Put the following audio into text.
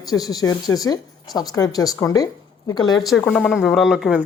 చేసి, షేర్ చేసి, సబ్స్క్రైబ్ చేసుకోండి. ఇక లేట్ చేయకుండా మనం వివరాల్లోకి వెళ్తాం.